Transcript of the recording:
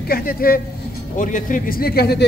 कहते थे और यथ्रिब इसलिए कहते थे।